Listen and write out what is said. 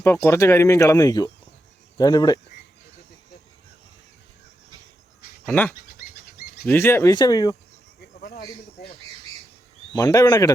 ഇപ്പോൾ കുറച്ച് കരിമീൻ കളന്ന് നിൽക്കുമോ? വേണ്ട ഇവിടെ അണ്ണാ വീശ വീശ വീഴൂ, മണ്ട വീണ കിട്ട.